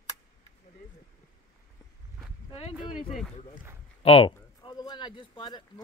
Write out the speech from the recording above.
What is it? I didn't do anything. Oh. Oh, the one I just bought it.